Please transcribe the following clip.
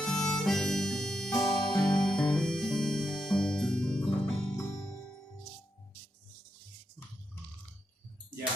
Ya.